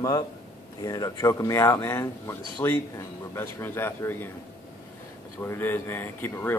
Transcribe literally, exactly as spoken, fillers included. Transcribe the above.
Up. He ended up choking me out, man. Went to sleep, and we're best friends after again. That's what it is, man. Keep it real.